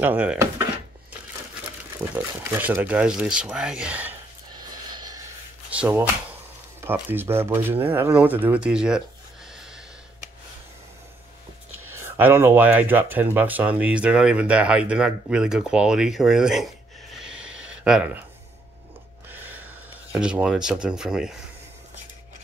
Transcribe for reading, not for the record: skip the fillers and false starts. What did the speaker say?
Oh, there they are. With the rest of the Geissele swag. So we'll pop these bad boys in there. I don't know what to do with these yet. I don't know why I dropped 10 bucks on these. They're not even that high. They're not really good quality or anything. I don't know. I just wanted something from you.